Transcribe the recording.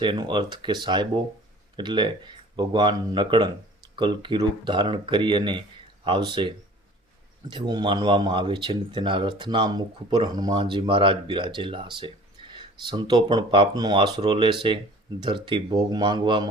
તેનો અર્થ કે સાહેબો એટલે ભગવાન નકળંગ કલ્કી રૂપ ધારણ કરી અને આવશે તેવું માનવામાં આવે છે અને તેના રથના મુખ ઉપર હનુમાનજી મહારાજ બિરાજેલા હશે. સંતો પણ પાપનો આશરો લેશે. ધરતી ભોગ માંગવા.